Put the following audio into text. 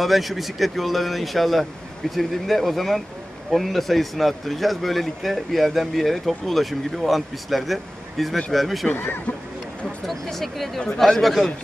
Ama ben şu bisiklet yollarını inşallah bitirdiğimde o zaman onun da sayısını arttıracağız. Böylelikle bir yerden bir yere toplu ulaşım gibi o Antbislerde hizmet vermiş olacak. Çok teşekkür ediyoruz. Hadi bakalım.